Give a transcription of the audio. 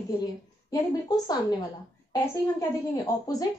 के लिए, यानी बिल्कुल सामने वाला। ऐसे ही हम क्या देखेंगे, ऑपोजिट।